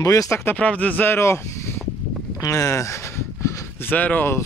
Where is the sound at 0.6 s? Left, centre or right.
Centre; by 1.7 s left.